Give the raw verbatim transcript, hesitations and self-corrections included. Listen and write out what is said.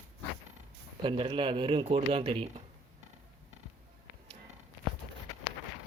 இப்போ இந்த இடத்துல வெறும் கோடு தான் தெரியும்.